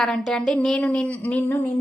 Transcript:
అంటే అండి, నేను నిన్ను.